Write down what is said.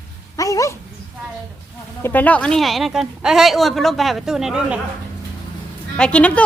ไปไป จะไปลอกอันนี้ให้นั่นกันเอ้ยเฮ้ยอ้วนไปลงไปหาประตูในด้วยเลย ไปกินน้ำตู้